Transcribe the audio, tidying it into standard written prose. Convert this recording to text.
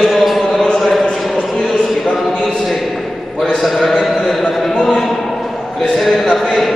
Todopoderoso, a estos hijos tuyos que van a unirse por el sacramento del matrimonio, crecer en la fe.